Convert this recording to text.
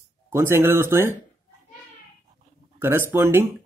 कौन सा एंगल है दोस्तों ये? करस्पॉन्डिंग।